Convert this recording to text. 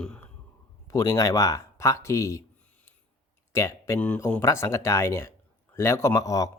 พูดง่ายๆว่าพระที่ แกะเป็นองค์พระสังกัจจายเนี่ยแล้วก็มาออก